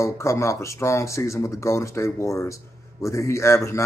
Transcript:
Coming off a strong season with the Golden State Warriors, with him he averaged